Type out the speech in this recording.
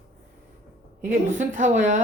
이게 무슨 타워야?